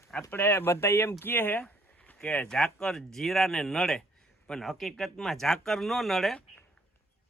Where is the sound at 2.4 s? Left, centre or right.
Centre.